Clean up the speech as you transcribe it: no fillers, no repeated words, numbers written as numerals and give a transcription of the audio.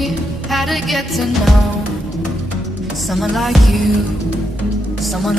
How to get to know someone like you, someone.